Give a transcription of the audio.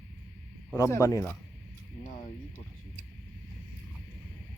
রব্বানি না। না, ই করছি।